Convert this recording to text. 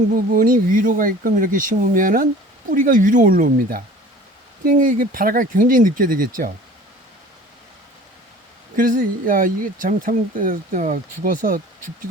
부분이 위로 가게끔 이렇게 심으면은 뿌리가 위로 올라옵니다. 그러니까 이게 발화가 굉장히 늦게 되겠죠. 그래서 이게 잘못하면 죽어서 죽기도.